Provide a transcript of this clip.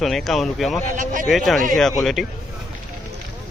51 રૂપિયામાં વેચાણી છે આ ક્વોલિટી.